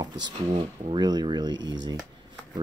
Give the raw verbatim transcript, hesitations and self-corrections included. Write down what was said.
Off the spool really, really easy.